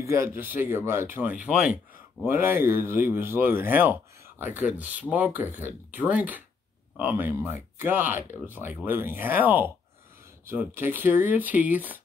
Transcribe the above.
You got to say goodbye to 2020. When I leave was living hell. I couldn't smoke. I couldn't drink. I mean, my God, it was like living hell. So take care of your teeth.